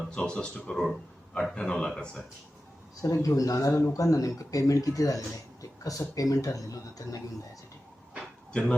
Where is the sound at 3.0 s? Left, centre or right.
Left.